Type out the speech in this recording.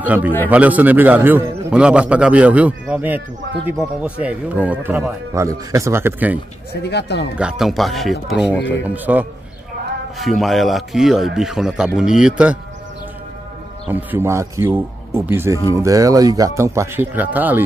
Cambira. Valeu, seu Ney, obrigado, viu? Manda um abraço pra Gabriel, viu? Igualmente, tudo de bom pra você aí, viu? Pronto, pronto. Valeu. Essa vaca é de quem? Essa é de Gatão. Gatão Pacheco, pronto. Vamos só filmar ela aqui, ó. E bichona tá bonita. Vamos filmar aqui o bezerrinho dela e Gatão Pacheco já tá ali.